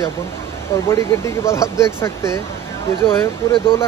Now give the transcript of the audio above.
अपन। और बड़ी गड्डी के बाद आप देख सकते हैं, ये जो है पूरे 2 लाख।